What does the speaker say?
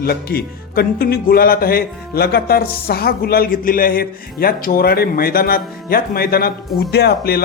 Lucky continue गुलालात आहे. लगातार 6 गुलाल घेतलेले आहेत या चोराडे मैदानात. याच मैदानात उद्या आपल्याला.